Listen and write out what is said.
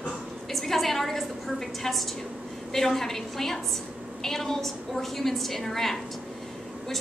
It's because Antarctica is the perfect test tube. They don't have any plants, animals, or humans to interact, which